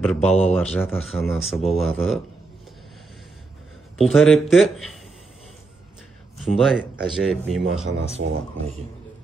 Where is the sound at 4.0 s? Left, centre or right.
Centre.